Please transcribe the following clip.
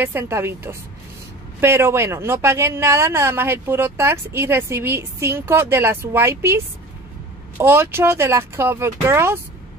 Centavitos. Pero bueno, no pagué nada, nada más el puro tax y recibí 5 de las Wipes, 8 de las CoverGirls.